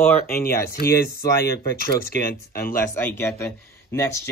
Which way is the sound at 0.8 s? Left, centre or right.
Left.